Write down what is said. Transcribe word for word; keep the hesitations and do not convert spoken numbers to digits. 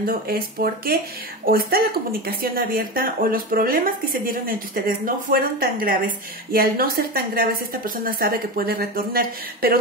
Es porque o está la comunicación abierta o los problemas que se dieron entre ustedes no fueron tan graves y al no ser tan graves esta persona sabe que puede retornar, pero